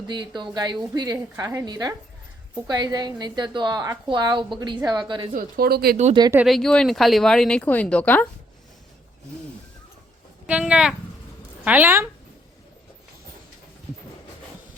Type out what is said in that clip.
સુધી તો ગાય ઊભી રહે, ખાહે, નિરણ ફૂકાઈ જાય, નહીં તો આખું આવ બગડી જવા કરે. જો થોડું કઈ દૂધ હેઠે રહી ગયું હોય ને, ખાલી વાળી નાખ્યું હોય ને તો કા ગંગા હાલ આમ.